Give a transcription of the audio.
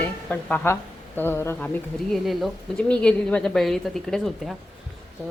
पण पहा, तर आम्ही घरी गेलेलो, म्हणजे मी गेलेली, माझ्या बहिणी तर तिकडेच होत्या. तर.